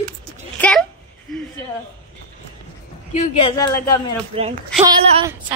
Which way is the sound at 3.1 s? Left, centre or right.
Left.